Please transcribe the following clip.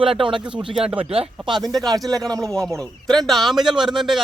ആയിട്ട് ഉണക്കി സൂക്ഷിക്കാനായിട്ട് പറ്റുമേ. അപ്പോൾ അതിന്റെ കാഴ്ചയിലേക്കാണ് നമ്മൾ പോകാൻ പോകുന്നത്. ഇത്രയും ഡാമേജുകൾ വരുന്നതിന്റെ.